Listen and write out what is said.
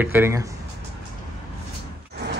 करेंगे।